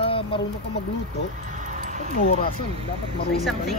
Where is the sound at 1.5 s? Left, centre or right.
Right.